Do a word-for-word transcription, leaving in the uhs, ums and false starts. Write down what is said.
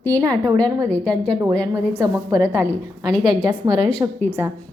तीन आठवड्यांमध्ये त्यांच्या डोळ्यांमध्ये चमक परत आली आणि त्यांच्या स्मरणशक्तीचा.